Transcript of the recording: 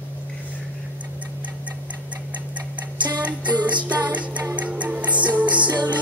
Time goes by so slowly.